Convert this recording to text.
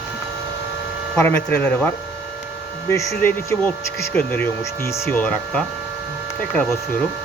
Parametreleri var. 552 volt çıkış gönderiyormuş DC olarak da. Tekrar basıyorum.